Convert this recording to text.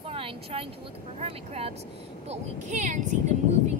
Find trying to look for hermit crabs, but we can see them moving.